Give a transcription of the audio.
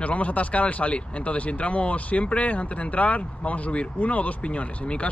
Nos vamos a atascar al salir. Entonces, si entramos siempre, antes de entrar, vamos a subir uno o dos piñones. En mi caso